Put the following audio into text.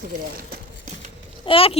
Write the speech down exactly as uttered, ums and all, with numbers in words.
একই।